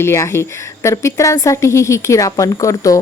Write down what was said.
आहे. तर पितरांसाठीही ही खीर आपण करतो.